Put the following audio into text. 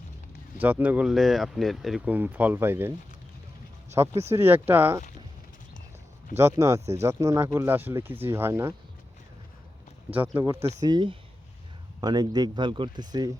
যত্ন করলে আপনি এরকম ফল পাইবেন। সব কিছুরই একটা যত্ন আছে, যত্ন না করলে আসলে কিছুই হয় না। যত্ন করতেছি, অনেক দেখভাল করতেছি।